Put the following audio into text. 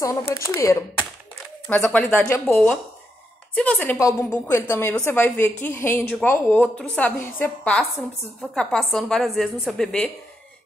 Na prateleira. Mas a qualidade é boa. Se você limpar o bumbum com ele também, você vai ver que rende igual o outro, sabe? Você passa, não precisa ficar passando várias vezes no seu bebê.